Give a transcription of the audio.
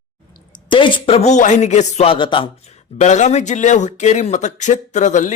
ತೇಜ್ ಪ್ರಭು ವಾಹಿನಿಗೆ ಸ್ವಾಗತ. ಬೆಳಗಾವಿ ಜಿಲ್ಲೆಯ ಹುಕ್ಕೇರಿ ಮತಕ್ಷೇತ್ರದಲ್ಲಿ.